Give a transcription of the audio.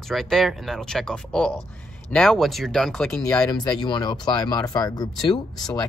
Right there, and that'll check off all. Now, once you're done clicking the items that you want to apply a modifier group to, select